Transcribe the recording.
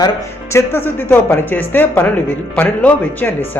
చిత్తశుద్ధితో పనిచేస్తే పనుల్లో విజయాన్ని.